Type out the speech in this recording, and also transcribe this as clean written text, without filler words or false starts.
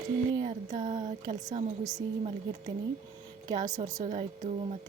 ರಾತ್ರಿಯೇ ಅರ್ಧ ಕೆಲಸ ಮುಗಿಸಿ ಮಲಗಿರ್ತೀನಿ. ಗ್ಯಾಸ್ ಒರೆಸೋದಾಯಿತು ಮತ್ತು.